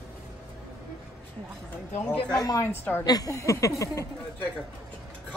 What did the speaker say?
She's like, don't get my mind started. Gonna take a